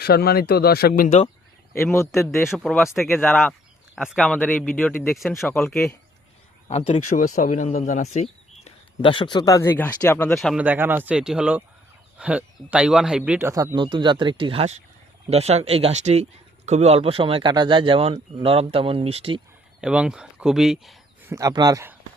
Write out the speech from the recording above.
সম্মানিত দর্শকবৃন্দ, এই মুহূর্তে দেশ ও প্রবাস থেকে যারা আজকে আমাদের এই ভিডিওটি দেখছেন সকলকে আন্তরিক শুভেচ্ছা অভিনন্দন জানাচ্ছি। দর্শক শ্রোতা, যে ঘাসটি আপনাদের সামনে দেখানো হচ্ছে এটি হলো তাইওয়ান হাইব্রিড, অর্থাৎ নতুন জাতের একটি ঘাস। দর্শক, এই ঘাসটি খুবই অল্প সময় কাটা যায়, যেমন নরম তেমন মিষ্টি এবং খুবই আপনার।